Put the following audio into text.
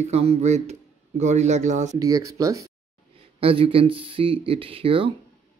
Come with Gorilla Glass DX Plus, as you can see it here.